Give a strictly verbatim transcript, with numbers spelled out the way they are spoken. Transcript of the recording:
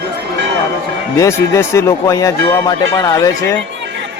દેશ વિદેશથી લોકો અહીંયા જોવા માટે પણ આવે છે.